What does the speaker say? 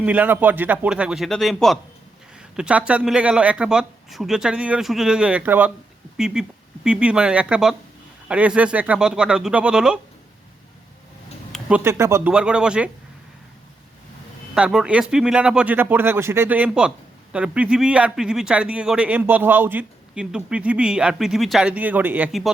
মিলানোর পর যেটা পড়ে থাকবে সেটা তো এম পথ। তো চাঁদ চাঁদ মিলে গেল একটা পথ, সূর্য চারিদিকে গেলে সূর্য চারিদিকে একটা পথ, পিপি পিপি মানে একটা পথ, আর এস এস একটা পথ, কটা? দুটো পথ হলো। প্রত্যেকটা পথ দুবার করে বসে। তারপর এসপি মিলানোর পর যেটা পড়ে থাকবে সেটাই তো এম পথ। তাহলে পৃথিবী আর পৃথিবীর চারিদিকে ঘোরে এম পথ হওয়া উচিত, কিন্তু পৃথিবী আর পৃথিবীর চারিদিকে ঘোরে একই পথ।